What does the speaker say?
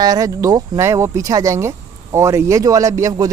Tyre है दो नए वो पीछे आ जाएंगे। और ये जो वाला BF।